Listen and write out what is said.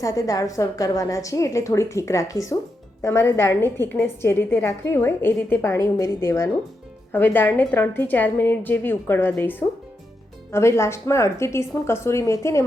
સાથે દાળ સર્વ કરવાના છીએ એટલે થોડી થીક રાખીશું. તમારે દાળની થિકનેસ જે રીતે રાખવી હોય એ રીતે પાણી ઉમેરી દેવાનું. હવે દાળને 3થી 4 મિનિટ જેવી ઉકળવા દઈશું. હવે લાસ્ટમાં અડધી ટીસ્પૂન કસૂરી મેથીને.